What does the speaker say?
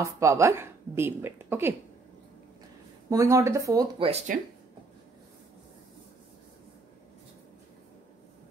Power beam width. Okay. Moving on to the fourth question.